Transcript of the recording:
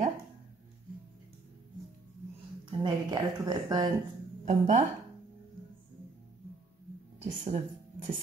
And maybe get a little bit of burnt umber, just sort of to